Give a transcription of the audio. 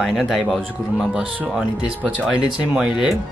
होइन, दाइ भाउजूको रुममा बस्छु। अनि त्यसपछि अहिले चाहिँ मैले।